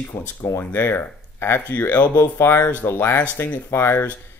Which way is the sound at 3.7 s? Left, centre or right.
Left.